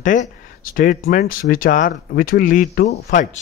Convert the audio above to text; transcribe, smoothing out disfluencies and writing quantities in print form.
అంటే statements which will lead to fights.